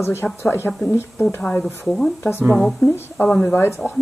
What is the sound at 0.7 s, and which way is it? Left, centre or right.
Speech, centre.